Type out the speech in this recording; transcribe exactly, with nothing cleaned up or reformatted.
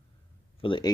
For the